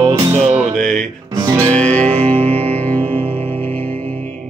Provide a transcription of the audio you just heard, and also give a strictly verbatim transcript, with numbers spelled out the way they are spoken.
So they say.